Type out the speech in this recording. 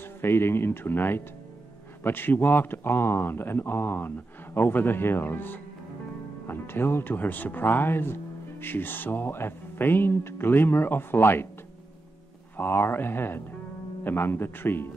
Fading into night, but she walked on and on over the hills until, to her surprise, she saw a faint glimmer of light far ahead among the trees.